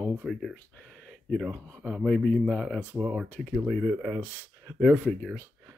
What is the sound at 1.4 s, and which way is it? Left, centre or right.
Speech, centre.